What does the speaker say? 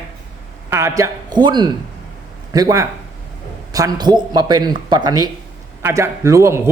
อาจจะหุ้น เรียกว่า พันธุมาเป็นปัตตานีอาจจะร่วม